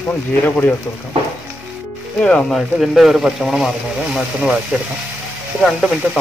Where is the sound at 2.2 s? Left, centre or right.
Centre.